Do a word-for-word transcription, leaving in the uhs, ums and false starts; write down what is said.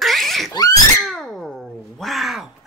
Wow.